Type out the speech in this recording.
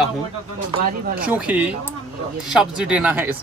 हूँ क्योंकि सब्जी देना है।